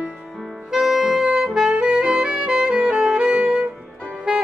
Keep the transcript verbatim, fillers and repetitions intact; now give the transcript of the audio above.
(no speech)